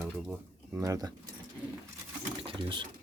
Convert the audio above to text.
Yavru bu. Bunları da bitiriyoruz.